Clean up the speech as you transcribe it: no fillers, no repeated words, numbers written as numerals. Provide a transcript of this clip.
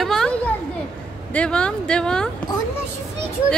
Devam. Geldi. Devam, devam. Anne şifreyi çözdü.